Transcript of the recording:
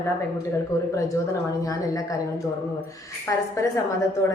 എല്ലാ പെൺകുട്ടികൾക്കും ഒരു പ്രചോദനമാണ്. ഞാൻ എല്ലാ കാര്യങ്ങളും തുറന്നു പരസ്പര സമ്മതത്തോടെ.